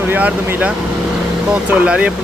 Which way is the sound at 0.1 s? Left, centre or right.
Right.